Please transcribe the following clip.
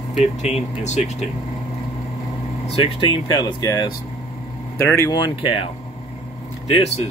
15, and 16. 16 pellets, guys. 31 cal. This is